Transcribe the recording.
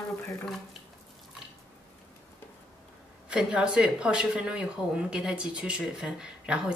入盆中。粉条碎泡10分钟以后，我们给它挤去水分，然后。